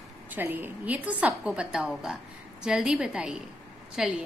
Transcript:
चलिए, ये तो सबको पता होगा, जल्दी बताइए। चलिए।